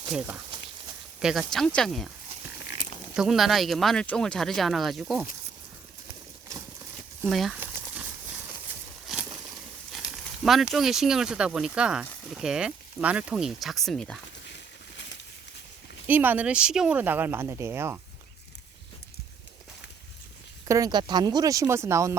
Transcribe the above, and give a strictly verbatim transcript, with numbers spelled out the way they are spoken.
대가 대가 짱짱해요. 더군다나 이게 마늘종을 자르지 않아 가지고 뭐야, 마늘종에 신경을 쓰다 보니까 이렇게 마늘통이 작습니다. 이 마늘은 식용으로 나갈 마늘이에요. 그러니까 단구를 심어서 나온